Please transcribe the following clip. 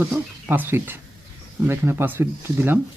কত? 5 ফিট। আমরা এখানে 5 ফিট দিলাম।